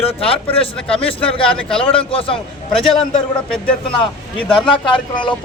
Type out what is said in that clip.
Corporation commissioner గారిని కలవడం కోసం ప్రజలందరూ కూడా పెద్ద ఎత్తున ఈ ధర్నా కార్యక్రమంలో.